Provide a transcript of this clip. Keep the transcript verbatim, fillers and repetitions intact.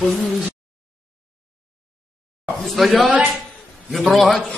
Стоять! Не трогать!